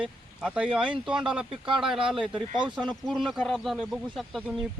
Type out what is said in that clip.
आता हे ऐन तोंडाला पीक काढायला आलंय तरी पावसानं पूर्ण खराब झालंय, बघू शकता तुम्ही.